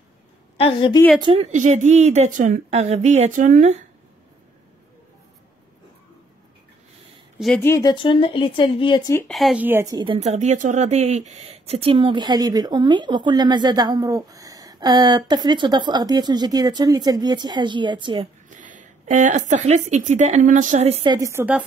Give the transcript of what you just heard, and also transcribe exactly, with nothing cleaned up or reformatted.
أغذية جديدة، أغذية جديدة لتلبية حاجياته. إذن تغذية الرضيع تتم بحليب الأم، وكلما زاد عمر الطفل تضاف أغذية جديدة لتلبية حاجياته. أستخلص ابتداء من الشهر السادس تضاف.